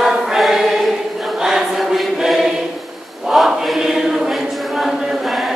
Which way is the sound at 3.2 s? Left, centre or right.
Centre.